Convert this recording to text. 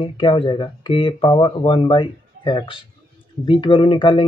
क्या हो जाएगा k power 1 by x। B की वैल्यू निकाल लेंगे।